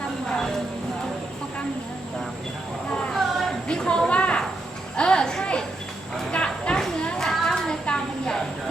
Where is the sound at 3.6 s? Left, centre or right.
Centre.